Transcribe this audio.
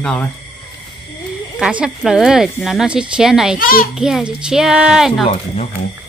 Cá sắp lỡ là nó chỉ chia này chỉ kia chỉ chia nó.